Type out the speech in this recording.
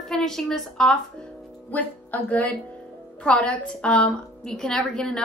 Finishing this off with a good product. You can never get enough.